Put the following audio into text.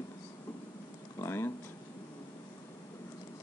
Client.